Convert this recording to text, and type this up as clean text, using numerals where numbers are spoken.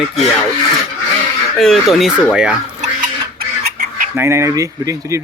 ไม่เกี่ยว เออ ตัวนี้สวยอ่ะ ไหนไหนไหนดูดิดูดิดูดิ